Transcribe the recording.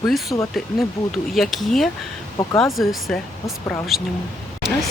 Вписувати не буду. Як є, показую все по-справжньому. Ось.